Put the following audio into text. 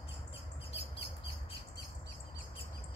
(no speech)